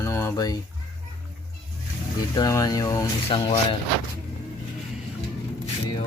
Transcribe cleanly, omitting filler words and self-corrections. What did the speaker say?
Ano mga bay. Dito naman yung isang wire. Ito.